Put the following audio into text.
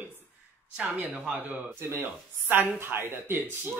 子。下面的话就这边有3台的电器。